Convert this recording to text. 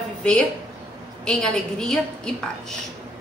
Viver em alegria e paz.